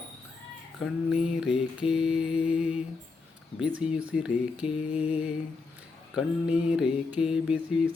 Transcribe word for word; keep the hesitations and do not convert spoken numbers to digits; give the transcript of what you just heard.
ಕಣ್ಣೀರೇಕೆ ಬಿಸಿಯುಸಿರೇಕೆ, ಕಣ್ಣೀರೇಕೆ ಬಿಸಿ.